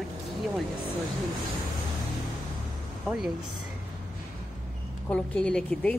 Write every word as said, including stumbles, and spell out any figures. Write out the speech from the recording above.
Aqui, olha só, gente. Olha isso. Coloquei ele aqui dentro.